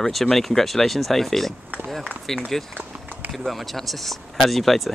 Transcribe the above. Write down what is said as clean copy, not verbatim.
Richard, many congratulations. How are you feeling? Yeah, feeling good. Good about my chances. How did you play today?